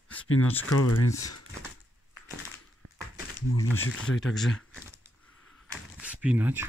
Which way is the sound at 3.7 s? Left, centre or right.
Centre.